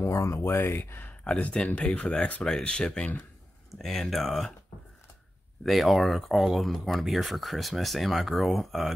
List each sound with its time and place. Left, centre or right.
0.0 s speech: left
1.2 s speech: centre
3.7 s speech: centre
5.7 s speech: centre